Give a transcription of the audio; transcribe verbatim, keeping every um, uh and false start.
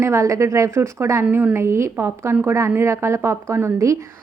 వాళ్ళ దగ్గర dry fruits కూడా అన్నీ ఉన్నాయి. పాప్కార్న్ కూడా అన్ని రకాల పాప్కార్న్ ఉంది.